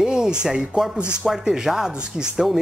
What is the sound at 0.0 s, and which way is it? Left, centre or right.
Speech, centre.